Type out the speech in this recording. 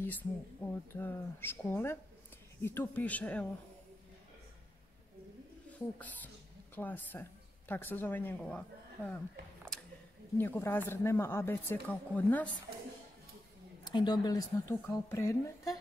Pismu od škole i tu piše, evo, Fuchs klase, tak se zove njegov razred, nema ABC kao kod nas. I dobili smo tu kao predmete.